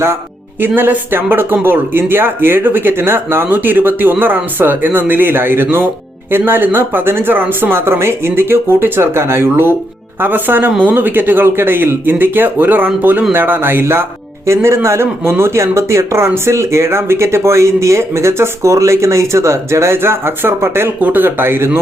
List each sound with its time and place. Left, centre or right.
0.8 s speech: right
21.0 s speech: right